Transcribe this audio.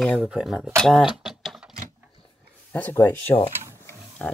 We put him at the back. That's a great shot.